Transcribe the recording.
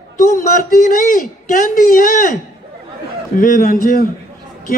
توں مردی نہیں، کہندی ایں۔ وے رانجھیا۔